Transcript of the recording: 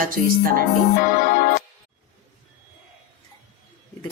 చూపిస్తానండి. ఇది.